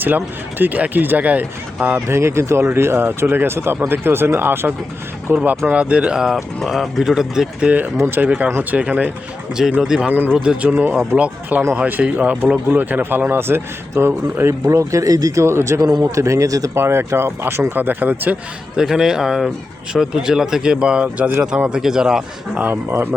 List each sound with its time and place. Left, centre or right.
0.6 s speech: right
2.1 s speech: right
5.7 s speech: centre
7.9 s speech: right
8.2 s speech: right
9.8 s speech: centre
10.1 s speech: right
10.3 s speech: centre; by 14.5 s right
14.7 s speech: right
15.4 s speech: right
16.7 s speech: right
18.8 s speech: centre
21.7 s speech: centre